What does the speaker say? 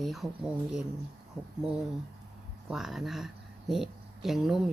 นี้6 โมงเย็น6 โมง กว่าแล้วนะคะ นี่ยังนุ่ม